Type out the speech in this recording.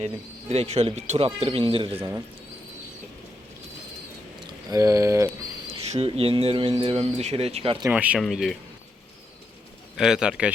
Direkt şöyle bir tur attırıp indiririz hemen. Şu yenileri menileri ben bir dışarıya çıkartayım, açacağım videoyu. Evet arkadaşlar.